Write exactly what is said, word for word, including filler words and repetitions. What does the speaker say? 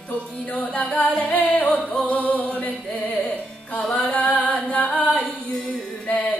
時の流れを止めて変わらない夢。